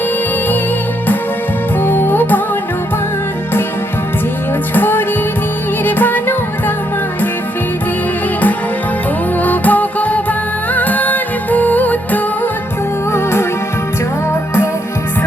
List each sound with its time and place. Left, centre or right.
1.8 s music: left
4.7 s music: left
9.4 s music: left
13.1 s music: left